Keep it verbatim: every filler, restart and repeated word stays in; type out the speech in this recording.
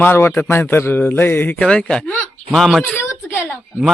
मार वाटत नाही तर लय हे कराय काय मामाची. लय उच गेला.